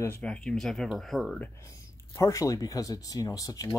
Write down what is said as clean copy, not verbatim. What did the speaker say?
Vacuums I've ever heard. Partially because it's, you know, such